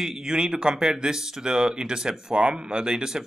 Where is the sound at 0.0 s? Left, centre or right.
Centre.